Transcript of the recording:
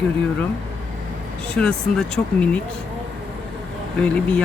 Görüyorum. Şurasında çok minik böyle bir